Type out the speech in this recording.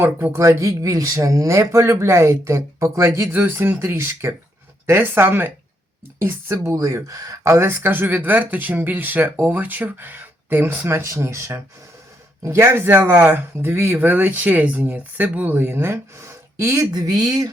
Моркву кладіть більше, не полюбляєте, покладіть зовсім трішки. Те саме і з цибулею. Але скажу відверто, чим більше овочів, тим смачніше. Я взяла дві величезні цибулини і дві.